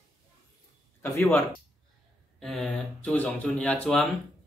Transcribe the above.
Ka viewer chu zawng chu nia chuan.